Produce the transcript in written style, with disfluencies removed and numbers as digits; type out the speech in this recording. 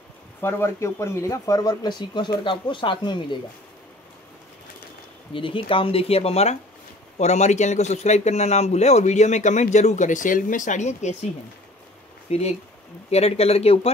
फर work के ऊपर मिलेगा, fur work plus sequence work आपको साथ में मिलेगा। ये देखिए काम देखिए आप हमारा, और हमारी चैनल को सब्सक्राइब करना ना भूलें और वीडियो में कमेंट जरूर करें सेल्फ में साड़ियाँ कैसी हैं। फिर ये कैरेट कलर के ऊपर।